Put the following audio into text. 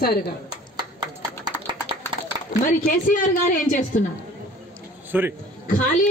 గారు. మరి కేసీఆర్ గారు ఏం చేస్తున్నారు? ఖాళీ.